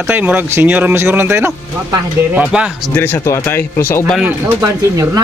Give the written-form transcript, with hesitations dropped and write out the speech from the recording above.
Atay, murag senior man siguro nantay, no? Wapa dire. Papa, dire sa to atay. Pero sa uban, Sa uban senior na.